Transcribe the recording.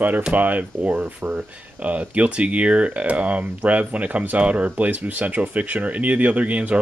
Fighter 5 or for Guilty Gear Rev when it comes out, or BlazBlue Central Fiction, or any of the other games are